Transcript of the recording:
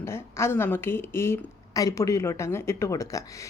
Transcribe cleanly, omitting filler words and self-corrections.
അത് നമുക്ക് ഈ അരിപ്പൊടിയിലോട്ടങ്ങ് ഇട്ട് കൊടുക്കുക.